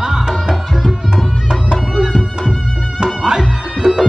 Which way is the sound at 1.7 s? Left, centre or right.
Right.